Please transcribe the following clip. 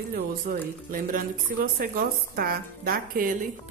Maravilhoso aí. Lembrando que se você gostar daquele